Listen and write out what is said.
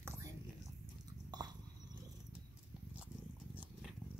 Cleanse.